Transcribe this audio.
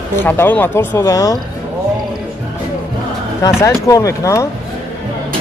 Ходовой мотор соза, кондиционерш кор мекунад.